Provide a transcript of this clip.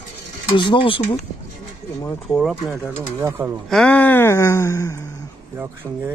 Bizni bu. Mana to'lab netadi, yaqalon. Ha. Yaqinga.